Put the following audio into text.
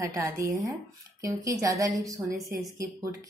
हटा दिए हैं, क्योंकि ज़्यादा लीव्स होने से इसकी फूड।